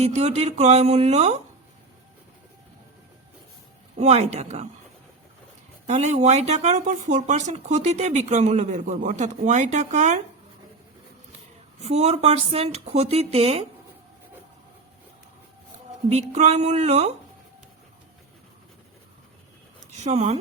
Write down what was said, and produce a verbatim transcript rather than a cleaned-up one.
দ্বিতীয়টির ক্রয় মূল্য ওয়াই টাকা। তাহলে ওয়াই টাকার উপর ফোর পার্সেন্ট ক্ষতিতে বিক্রয় মূল্য বের করবো, অর্থাৎ ওয়াই টাকার ফোর পার্সেন্ট ক্ষতিতে বিক্রয় মূল্য সমান।